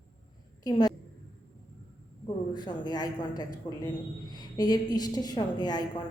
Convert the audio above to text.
কিংবা গুরুর সঙ্গে আই কন্ট্যাক্ট করলেন, নিজের ইষ্টের সঙ্গে আই।